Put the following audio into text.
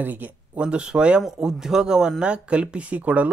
ಒಂದು ಸ್ವಯಂ ಉದ್ಯೋಗವನ್ನು ಕಲ್ಪಿಸಿಕೊಡಲು.